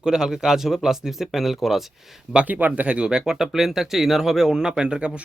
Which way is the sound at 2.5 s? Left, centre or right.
Right.